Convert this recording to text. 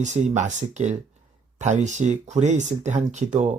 다윗의 마스길, 다윗이 굴에 있을 때 한 기도.